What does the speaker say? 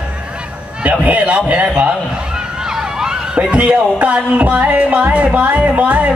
เดี๋ยวพี่ร้องเพลงให้ฟัง ไปเที่ยวกันไหมไหมไหมไหม